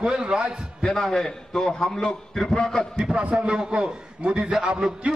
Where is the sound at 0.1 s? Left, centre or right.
Right.